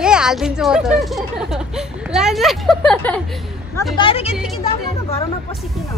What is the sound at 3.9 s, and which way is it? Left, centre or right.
Speech, centre.